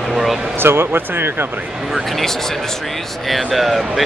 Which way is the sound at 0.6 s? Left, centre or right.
Right.